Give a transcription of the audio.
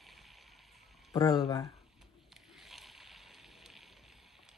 ព្រិលបាទ។